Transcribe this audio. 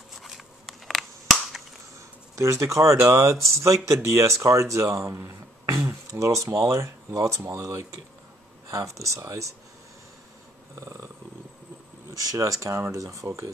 There's the card. It's like the DS cards, a little smaller, a lot smaller, like half the size. Shit ass camera doesn't focus.